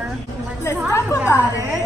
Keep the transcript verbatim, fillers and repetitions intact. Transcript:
Let's talk about it.